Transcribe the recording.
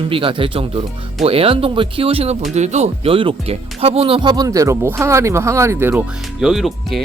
준비가 될 정도로 뭐 애완동물 키우시는 분들도 여유롭게 화분은 화분대로 뭐 항아리면 항아리대로 여유롭게.